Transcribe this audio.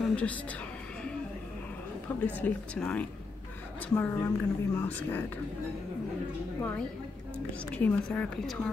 I'm just probably sleep tonight. Tomorrow I'm going to be more scared. Why? It's chemotherapy tomorrow.